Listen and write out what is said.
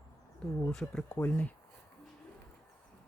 Дуже прикольний.